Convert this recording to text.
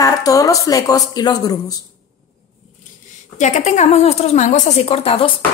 Todos los flecos y los grumos. Ya que tengamos nuestros mangos así cortados,